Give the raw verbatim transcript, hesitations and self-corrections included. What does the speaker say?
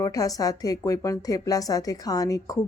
પરોઠા સાથે, કોઈ પણ થેપલા સાથે ખાવાની ખૂબ.